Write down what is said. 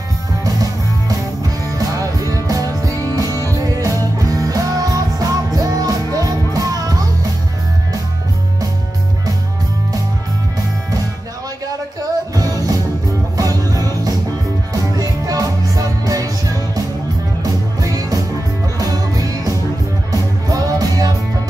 I hear them stealing. Now I gotta cut loose, foot loose, pick up Sunday shoes. Please, Louise, hurry up.